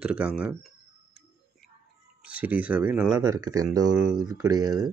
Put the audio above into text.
கொடுத்துருக்காங்க. சீரியஸாகவே நல்லா தான் இருக்குது, எந்த ஒரு இது கிடையாது.